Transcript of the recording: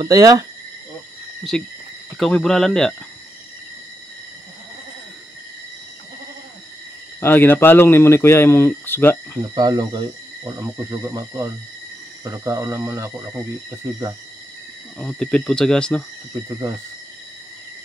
Bantay ha. Bisig ikaw may bunalan diya. Ah, ginapalong nimo ni kuya imong suga. Ginapalong kay wala mo ko suga makuan. Pero kaon naman ako akong kasiga. Oh, tipid pud sa gas no. Tipid sa gas.